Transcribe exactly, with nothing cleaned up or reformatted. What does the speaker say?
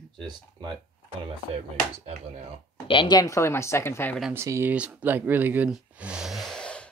Just my one of my favorite movies ever now. Yeah, Endgame's probably my second favorite M C U. It's like really good. Yeah.